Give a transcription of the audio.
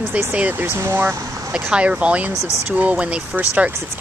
They say that there's more, like higher volumes of stool when they first start because it's